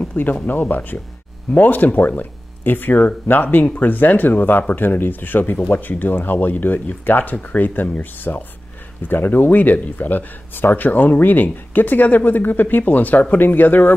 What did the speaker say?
Simply don't know about you. Most importantly, if you're not being presented with opportunities to show people what you do and how well you do it, you've got to create them yourself. You've got to do what we did. You've got to start your own reading. Get together with a group of people and start putting together a